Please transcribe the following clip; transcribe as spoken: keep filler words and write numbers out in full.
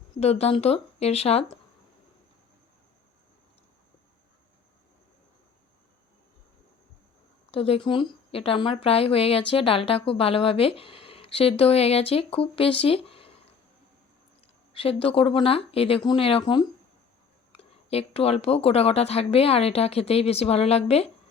দুর্দান্ত এর স্বাদ। তো দেখুন, এটা আমার প্রায় হয়ে গেছে। ডালটা খুব ভালোভাবে সেদ্ধ হয়ে গেছে। খুব বেশি সেদ্ধ করব না। এই দেখুন, এরকম একটু অল্প গোটা গোটা থাকবে, আর এটা খেতেই বেশি ভালো লাগবে।